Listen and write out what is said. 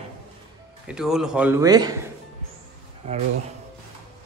এইটো হ'ল হলৱে আৰু।